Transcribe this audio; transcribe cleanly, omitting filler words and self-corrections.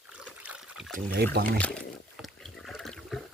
จังไดบังนี่